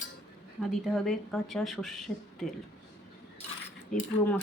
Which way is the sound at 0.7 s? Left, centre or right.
Centre.